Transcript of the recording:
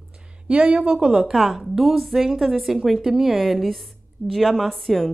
E aí eu vou colocar 250 ml de amaciante.